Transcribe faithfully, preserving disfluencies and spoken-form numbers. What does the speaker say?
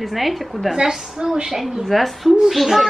Знаете куда? За сушами. За суши.